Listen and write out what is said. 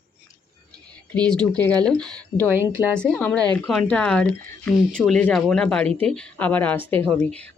Chris ঢুকে গেল drawing ক্লাসে। আমরা 1 ঘন্টা আর চলে যাব না বাড়িতে, আবার আসতে হবে।